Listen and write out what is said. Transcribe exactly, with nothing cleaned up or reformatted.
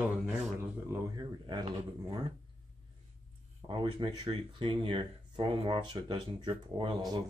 In there, we're a little bit low here, we add a little bit more. Always make sure you clean your foam off so it doesn't drip oil all over.